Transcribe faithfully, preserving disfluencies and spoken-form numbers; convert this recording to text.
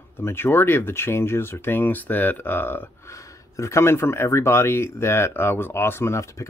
The majority of the changes are things that, uh, that have come in from everybody that uh, was awesome enough to pick